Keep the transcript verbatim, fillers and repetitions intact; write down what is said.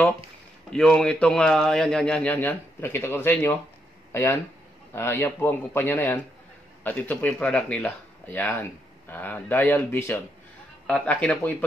Yung itong, uh, yan, yan, yan, yan, yan. Pinakita ko sa inyo. Ayan. Uh, yan po ang kumpanya na yan. At ito po yung product nila. Ayan. Uh, Dial Vision. At akin na po.